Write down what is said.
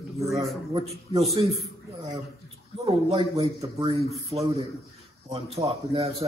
What you'll see, little lightweight debris floating on top, and that's